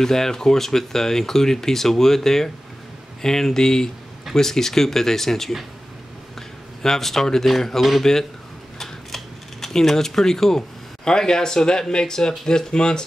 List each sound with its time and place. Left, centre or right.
0.0 s speech: centre
6.8 s speech: centre
8.7 s typewriter: centre
11.1 s speech: centre